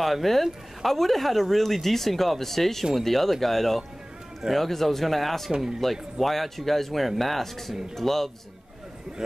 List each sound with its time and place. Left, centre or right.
0.0 s speech: centre